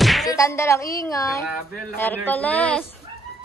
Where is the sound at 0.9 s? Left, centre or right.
Centre.